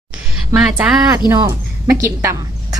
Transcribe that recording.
มาจ้าพี่น้อง มากินตำ